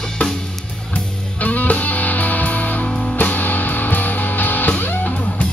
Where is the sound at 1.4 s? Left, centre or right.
Left.